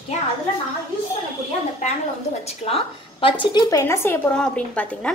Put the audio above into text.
அதில் நான் யூஸ் பண்ணக்கூடிய அந்த பேனலை வந்து வச்சுக்கலாம். வச்சுட்டு இப்போ என்ன செய்ய போகிறோம் அப்படின்னு பார்த்தீங்கன்னா,